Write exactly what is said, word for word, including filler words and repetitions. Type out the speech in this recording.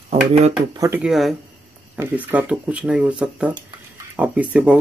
और यह तो फट गया है, अब इसका तो कुछ नहीं हो सकता। आप इसे बहुत।